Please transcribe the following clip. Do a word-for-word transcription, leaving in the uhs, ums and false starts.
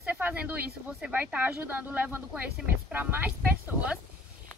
Você fazendo isso, você vai estar ajudando, levando conhecimentos para mais pessoas.